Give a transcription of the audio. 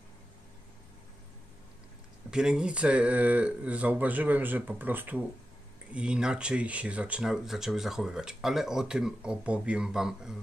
Pielęgnice zauważyłem, że po prostu inaczej się zaczęły zachowywać, ale o tym opowiem Wam.